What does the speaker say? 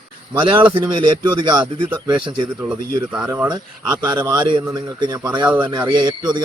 മലയാള സിനിമയിൽ ഏറ്റവും അധികം അതിഥി വേഷം ചെയ്തിട്ടുള്ളത് ഈ ഒരു താരമാണ്. ആ താരം ആര് എന്ന് നിങ്ങൾക്ക് ഞാൻ പറയാതെ തന്നെ അറിയാം. ഏറ്റവും അധികം.